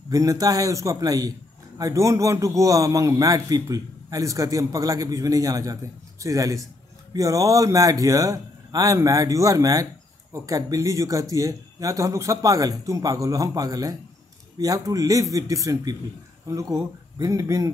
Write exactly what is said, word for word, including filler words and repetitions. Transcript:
भिन्नता है उसको अपनाइए। I don't want to go among mad people. Alice कहती है, हम पगला के बीच में नहीं जाना चाहते। Says Alice, we are all mad here. I am mad, you are mad. और कैट बिल्ली जो कहती है, यहाँ तो हम लोग सब पागल हैं, तुम पागल हो, हम पागल हैं। We have to live with different people. हम लोग को भिन्न भिन्न।